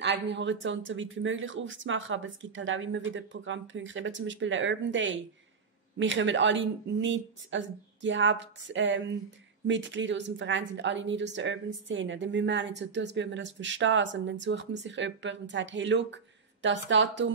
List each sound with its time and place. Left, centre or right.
0.0 s a woman's voice: right